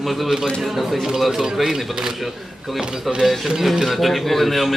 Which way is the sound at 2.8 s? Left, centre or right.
Right.